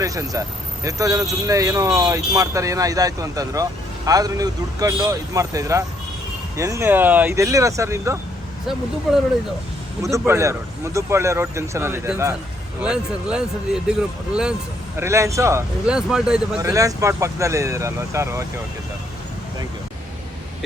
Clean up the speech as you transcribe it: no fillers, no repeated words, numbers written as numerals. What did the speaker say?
Sir, ಎಷ್ಟೋ ಜನ ಸುಮ್ಮನೆ ಏನೋ ಇದು ಮಾಡ್ತಾರೆ, ಏನೋ ಇದಾಯ್ತು ಅಂತಂದ್ರು. ಆದರೂ ನೀವು ದುಡ್ಕೊಂಡು ಇದು ಮಾಡ್ತಾ ಇದ್ರಾ? ಎಲ್ಲಿ ಇದೆಲ್ಲಿರ ಸರ್ ನಿಮ್ಮದು? ಸರ್, ಮುದ್ದುಪಾಳ್ಯ ರೋಡ್ ಇದು. ಮುದ್ದುಪಾಳ್ಯ ರೋಡ್, ಮುದ್ದುಪಾಳ್ಯ ರೋಡ್ ಜಂಕ್ಷನ್ ಅಲ್ಲಿ ಇದೆ ಅಲ್ಲ? Reliance D group, Reliance. Reliance. Reliance mart ಐತೆ ಪಕ್ಕದಲ್ಲಿ. ರಿಲಯನ್ಸ್ ಮಾರ್ಟ್ ಪಕ್ಕದಲ್ಲಿ ಇದ್ದೀರಲ್ವ sir? Okay sir, thank you.